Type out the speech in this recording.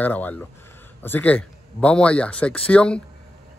Grabarlo. Así que vamos allá, sección.